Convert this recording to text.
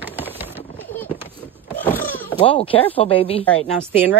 Whoa, careful, baby. All right, now stand right.